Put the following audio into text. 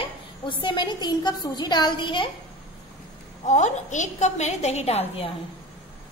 उससे मैंने 3 कप सूजी डाल दी है और 1 कप मैंने दही डाल दिया है।